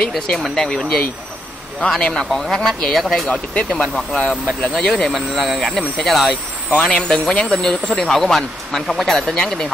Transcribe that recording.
Biết được xem mình đang bị bệnh gì. Đó, anh em nào còn thắc mắc gì đó có thể gọi trực tiếp cho mình hoặc là bình luận ở dưới thì mình rảnh thì mình sẽ trả lời. Còn anh em đừng có nhắn tin vô cái số điện thoại của mình không có trả lời tin nhắn trên điện thoại.